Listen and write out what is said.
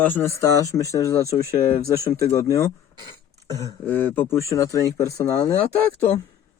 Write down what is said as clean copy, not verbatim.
Ważny staż, myślę, że zaczął się w zeszłym tygodniu. Po pójściu na trening personalny, a tak to.